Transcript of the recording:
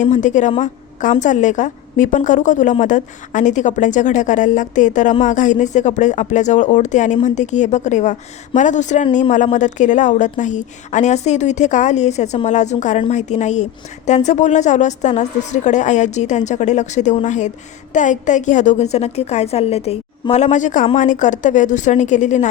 म्हणते की रमा, काम चाललंय का? मी पण करू का तुला मदत? आणि ती कपड्यांच्या घड्या करायला लागते. तर रमा घाईनेच ते कपडे आपल्याजवळ ओढते आणि म्हणते की हे बघ रेवा, मला दुसऱ्यांनी मला मदत केलेलं आवडत नाही आणि असंही तू इथे का आली आहेस याचं मला अजून कारण माहिती नाही आहे. त्यांचं बोलणं चालू असतानाच दुसरीकडे आयाजी त्यांच्याकडे लक्ष देऊन आहेत. ते ऐकताय की ह्या दोघींचं नक्की काय चाललंय ते. मला माझे कामं आणि कर्तव्य दुसऱ्यांनी केलेली नाही.